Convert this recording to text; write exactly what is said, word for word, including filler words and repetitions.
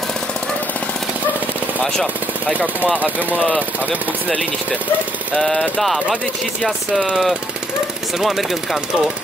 Așa, hai că acum avem, avem puțină liniște. Da, am luat decizia să, să nu mai merg în Canto.